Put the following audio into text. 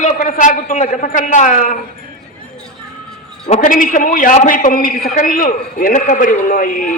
కొనసాగుతున్న జత కన్నా 1 నిమిషము 59 సెకండ్లు వెనుకబడి ఉన్నాయి.